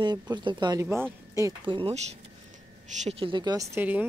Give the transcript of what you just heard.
Burada galiba. Evet, buymuş. Şu şekilde göstereyim.